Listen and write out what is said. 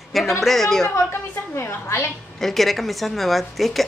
En el nombre de Dios. Mejor camisas nuevas, ¿vale? Él quiere camisas nuevas. Es que